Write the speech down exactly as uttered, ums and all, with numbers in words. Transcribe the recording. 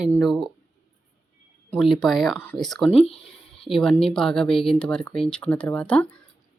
And ఉల్లిపాయ వేసుకొని ఇవన్నీ బాగా వేగేంత వరకు వేయించుకున్న తర్వాత.